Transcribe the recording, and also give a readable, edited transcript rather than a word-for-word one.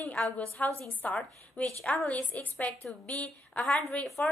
August housing start, which analysts expect to be 104.